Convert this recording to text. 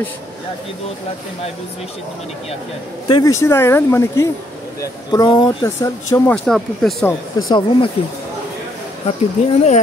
E aqui do outro lado tem mais os vestidos de manequim aqui, ó. Tem vestido aí, né, de manequim? Pronto, deixa eu mostrar pro pessoal. Pessoal, vamos aqui. Rapidinho, é.